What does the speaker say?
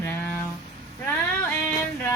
Round, round and round.